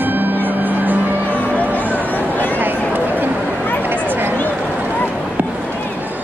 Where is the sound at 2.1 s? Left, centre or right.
Left.